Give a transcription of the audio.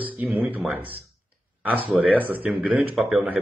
E muito mais. As florestas têm um grande papel na